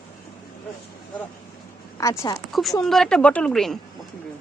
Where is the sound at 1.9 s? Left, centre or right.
Centre.